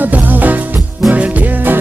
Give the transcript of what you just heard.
Por el